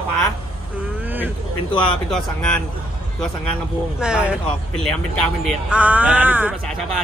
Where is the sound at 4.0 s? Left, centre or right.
Centre.